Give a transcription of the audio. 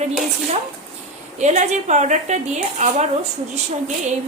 নিয়েছিলাম। এলাচের পাউডারটা দিয়ে আবারও সুজির সঙ্গে।